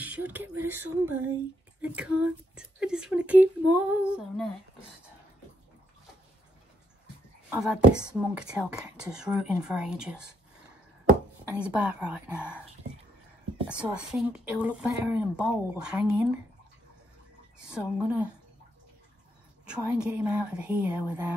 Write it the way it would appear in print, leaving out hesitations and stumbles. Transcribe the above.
Should get rid of some, but I can't. I just want to keep them all. So next, I've had this monkeytail cactus rooting for ages, and he's about right now. So I think it'll look better in a bowl hanging. So I'm gonna try and get him out of here without.